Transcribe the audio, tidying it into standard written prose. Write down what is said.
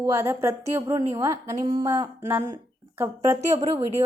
ಹೂವಾದ ಪ್ರತಿಯೊಬ್ಬರು ನೀವು ನಿಮ್ಮ ನನ್ನ ಪ್ರತಿಯೊಬ್ಬರು ವಿಡಿಯೋ.